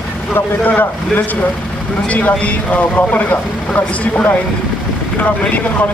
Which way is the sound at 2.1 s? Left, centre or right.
Left.